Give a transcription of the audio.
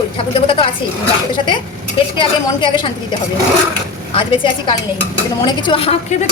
ঠাকুর দেবতা তো আছেই, কিন্তু তার সাথে সাথে পেটকে আগে, মনকে আগে শান্তি দিতে হবে। আজ বেঁচে আছি কাল নেই, এই জন্য মনে কিছু আক্ষেপ।